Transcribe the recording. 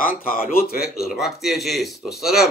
Talut ve Irmak diyeceğiz dostlarım.